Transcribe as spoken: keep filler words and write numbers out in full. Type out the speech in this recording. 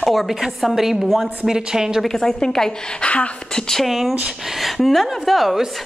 or because somebody wants me to change, or because I think I have to change. None of those.